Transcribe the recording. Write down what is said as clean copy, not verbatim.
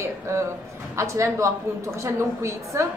Accedendo appunto, facendo un quiz.